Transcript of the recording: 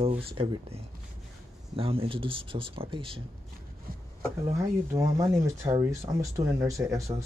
Everything. Now I'm introducing myself to my patient. Hello, how you doing? My name is Tyrese. I'm a student nurse at SLC.